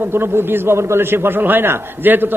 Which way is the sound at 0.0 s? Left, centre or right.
Right.